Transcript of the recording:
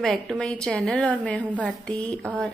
Back to my channel और मैं हूं भारती। और